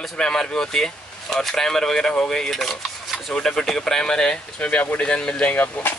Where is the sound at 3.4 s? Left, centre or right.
Centre.